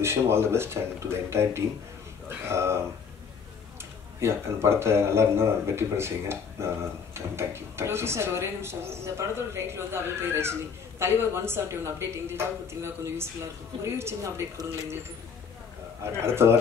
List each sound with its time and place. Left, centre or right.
0.0 s speech: right
4.2 s speech: right
16.0 s speech: right